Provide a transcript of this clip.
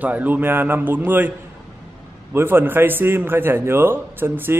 Thoại Lumia 540 với phần khay sim, khay thẻ nhớ, chân sim.